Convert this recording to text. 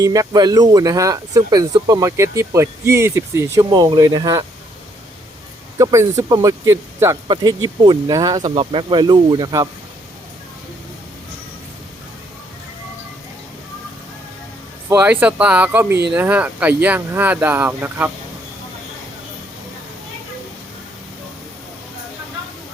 แม็กแวลูนะฮะ ซึ่งเป็นซุปเปอร์มาร์เก็ตที่เปิด 24 ชั่วโมงเลยนะฮะ ก็เป็นซุปเปอร์มาร์เก็ตจากประเทศญี่ปุ่นนะฮะสำหรับแม็กแวลูนะครับ Five Star ก็มีนะฮะ ไก่ย่าง 5 ดาวนะครับ